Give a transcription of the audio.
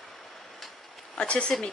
अच्छे से।